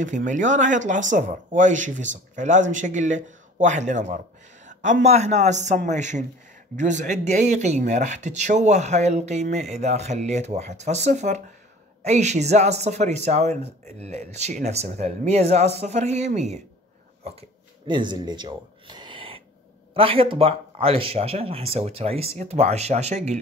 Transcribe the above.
في مليون راح يطلع صفر، واي شيء في صفر، فلازم شقل له؟ واحد لنا ضرب. اما هنا السميشن جزء عندي اي قيمة راح تتشوه هاي القيمة إذا خليت واحد، فصفر اي شيء زائد صفر يساوي الشيء نفسه، مثلا 100 زائد صفر هي 100. okay، ننزل لجوا، راح يطبع على الشاشة، راح نسوي trace، يطبع على الشاشة يقول.